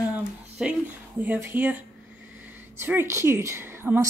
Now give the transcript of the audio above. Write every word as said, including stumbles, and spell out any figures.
Um, thing we have here. It's very cute, I must.